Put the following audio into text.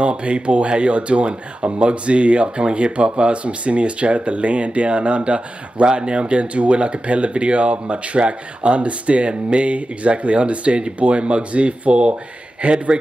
On people, how y'all doing? I'm Mugsy, upcoming hip hop artist from Sydney, Australia, the land down under. Right now I'm going to do an acapella video of my track, Understand Me, exactly, Understand Your Boy Mugsy for Head.